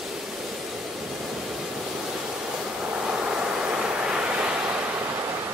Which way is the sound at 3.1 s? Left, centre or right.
Centre.